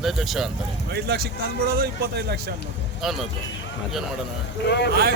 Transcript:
5 ಲಕ್ಷ ಅಂತಾರೆ. 5 ಲಕ್ಷಕ್ಕೆ ತಂದ್ಬಿಡೋದು, 25 ಲಕ್ಷ ಅನ್ನೋದು. ಅನ್ನೋದು. ಏನು ಮಾಡೋಣ?